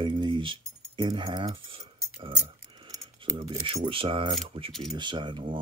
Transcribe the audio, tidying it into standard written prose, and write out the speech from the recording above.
Cutting these in half, so there'll be a short side, which would be this side, and a long.